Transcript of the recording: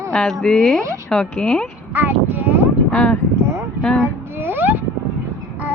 அது ஓகே. அது. ஆ. அது.